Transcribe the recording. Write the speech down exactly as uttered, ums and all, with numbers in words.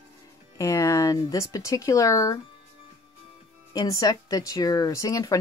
And this particular insect that you're seeing in front